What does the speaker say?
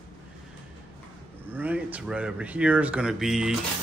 Right over here is gonna be